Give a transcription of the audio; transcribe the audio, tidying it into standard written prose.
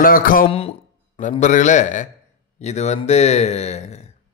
வணக்கம் நண்பர்களே. இது வந்து